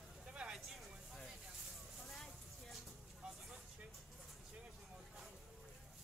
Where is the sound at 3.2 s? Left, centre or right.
Centre.